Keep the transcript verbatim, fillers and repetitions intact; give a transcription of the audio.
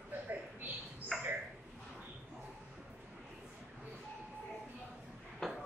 Stir.